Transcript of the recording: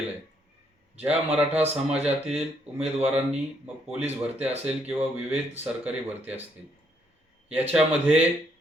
ज्या मराठा समाजातील उमेदवारांनी मग पोलीस भरती असेल किंवा विविध सरकारी भरती असतील, याच्यामध्ये.